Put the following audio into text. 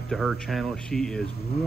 To her channel. She is